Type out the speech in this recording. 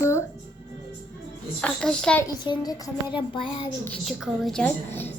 Arkadaşlar, ikinci kamera bayağı bir küçük olacak.